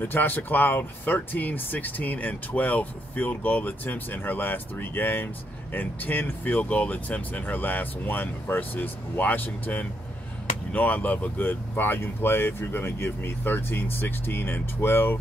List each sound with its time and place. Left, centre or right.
0.0 s speech: left